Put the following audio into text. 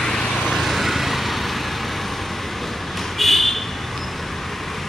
(no speech)